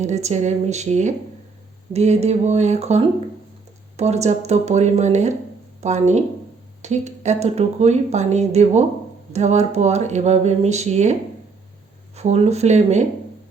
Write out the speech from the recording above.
নেড়ে চেড়ে মিশিয়ে দিয়ে দেব এখন পর্যাপ্ত পরিমাণের পানি। ঠিক এতটুকুই পানি দেব। দেওয়ার পর এভাবে মিশিয়ে ফুল ফ্লেমে।